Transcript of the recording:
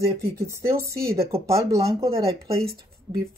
If you could still see the copal blanco that I placed